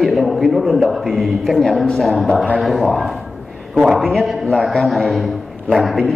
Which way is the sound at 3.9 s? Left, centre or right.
Centre.